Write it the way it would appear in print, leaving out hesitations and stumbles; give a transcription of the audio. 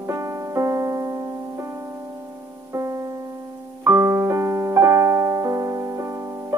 (no speech)